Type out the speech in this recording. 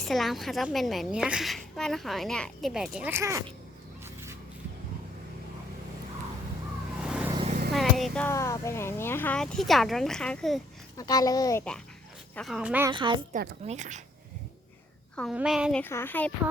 สลามค่ะต้องเป็นแบบนี้นะคะ บ้านของเนี่ยติดแบบนี้นะคะ บ้านอะไรก็เป็นแบบนี้นะคะ ที่จอดรถนะคะคือมากันเลยแต่ ของแม่เขาจอดตรงนี้ค่ะ ของแม่นะคะให้พ่อ